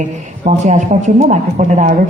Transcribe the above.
মঞ্চে আসবার জন্য মাইক্রোফোনে দাঁড়ানোর।